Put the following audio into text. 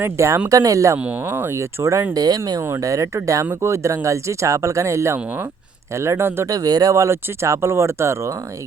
Dam కని వెళ్ళాము. ఇక చూడండి, మేము డైరెక్ట్ డ్యామ్కు ఇద్దరం కలిసి చేపలకని వెళ్ళాము. వెళ్ళడంతో వేరే వాళ్ళు వచ్చి చేపలు పడతారు.